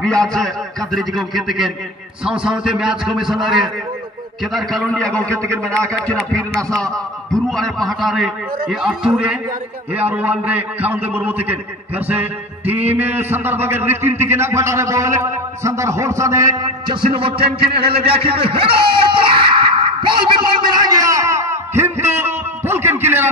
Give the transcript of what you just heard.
रियाज कादरी जी गमके तेकेन Sao सावते match commissioner Kedar Kalundia गमके तेकेन मेना आकात किना पीर NASA बुरु आड़े पहाटारे AR2 रे AR1 रे कानंद मुर्मू तेकेन फिर से टीम संदर्भ के रितिन तिकिना पहाटारे बॉल संदर होलसाने जर्सी नंबर 10 किन एड़े ले दिया किंतु बॉल भी बॉल में आ गया किंतु बॉल केन क्लियर।